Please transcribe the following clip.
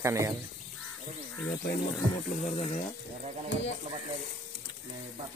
కానీ ఇక పైన మొత్తం మూటలు పడదా కదా.